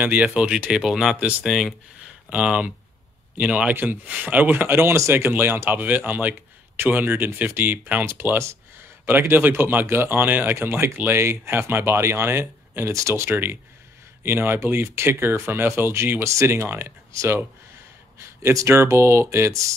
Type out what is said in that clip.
The FLG table, not this thing. You know, I don't want to say I can lay on top of it. I'm like 250 pounds plus, but I could definitely put my gut on it. I can like lay half my body on it and it's still sturdy. You know, I believe Kicker from FLG was sitting on it. So it's durable. It's